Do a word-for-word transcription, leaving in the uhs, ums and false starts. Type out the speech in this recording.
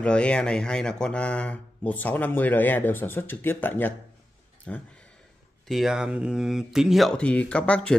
R E này hay là con một sáu năm mươi R E đều sản xuất trực tiếp tại Nhật. Đó. Thì um, tín hiệu thì các bác chuyển.